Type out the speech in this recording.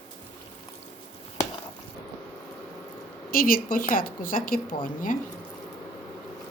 І від початку закипання.